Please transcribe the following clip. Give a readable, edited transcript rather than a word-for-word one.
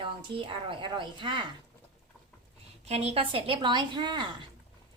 ดองที่อร่อยอร่อยค่ะ แค่นี้ก็เสร็จเรียบร้อยค่ะ